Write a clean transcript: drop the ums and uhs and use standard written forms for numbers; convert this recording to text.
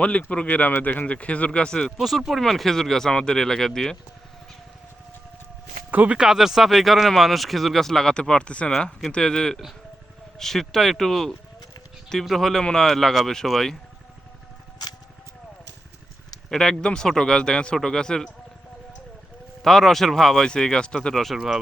মল্লিকপুর গ্রামে দেখেন যে খেজুর গাছে প্রচুর পরিমাণ খেজুর গাছ আমাদের এলাকা দিয়ে। খুবই কাজের চাপ, এই কারণে মানুষ খেজুর গাছ লাগাতে পারতেছে না। কিন্তু এই যে শীতটা একটু তীব্র হলে মনে হয় লাগাবে সবাই। এটা একদম ছোট গাছ, দেখেন ছোট গাছের তাও রসের ভাব আছে, এই গাছটাতে রসের ভাব।